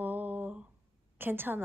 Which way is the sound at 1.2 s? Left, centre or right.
Centre.